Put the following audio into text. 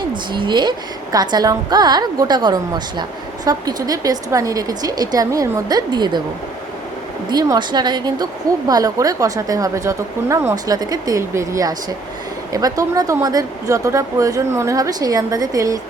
জিরে, কাঁচা লঙ্কা আর গোটা গরম মশলা সব কিছু দিয়ে পেস্ট বানিয়ে রেখেছি, এটা আমি এর মধ্যে দিয়ে দেবো। দিয়ে মশলাটাকে কিন্তু খুব ভালো করে কষাতে হবে যতক্ষণ না মশলা থেকে তেল বেরিয়ে আসে। এবার তোমরা তোমাদের যতটা প্রয়োজন মনে হবে সেই আন্দাজে তেল।